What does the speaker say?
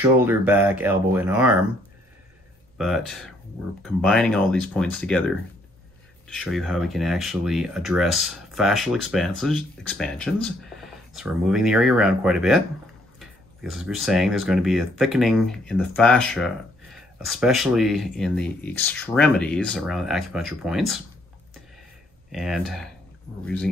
Shoulder, back, elbow, and arm, but we're combining all these points together to show you how we can actually address fascial expansions. So we're moving the area around quite a bit because, as we were saying, there's going to be a thickening in the fascia, especially in the extremities around acupuncture points. And we're using